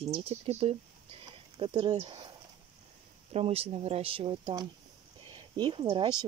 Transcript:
Эти грибы, которые промышленно выращивают там. Их выращивают.